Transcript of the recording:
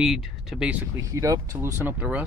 Need to basically heat up to loosen up the rust.